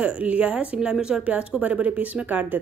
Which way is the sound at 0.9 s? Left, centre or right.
Centre.